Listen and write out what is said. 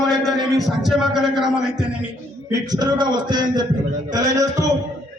అయితేనేమి, సంక్షేమ కార్యక్రమాలు అయితేనేమి మీకు చేరువగా వస్తాయని చెప్పి తెలియజేస్తూ.